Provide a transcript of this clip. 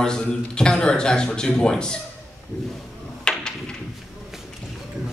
And counterattacks for 2 points.